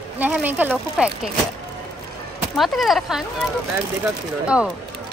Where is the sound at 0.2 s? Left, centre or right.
Centre.